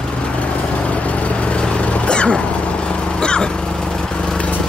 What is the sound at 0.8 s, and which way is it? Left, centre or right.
Vehicle, left.